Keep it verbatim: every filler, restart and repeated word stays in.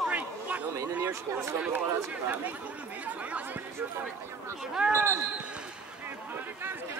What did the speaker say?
No, I mean, the near score from it, but that's a problem.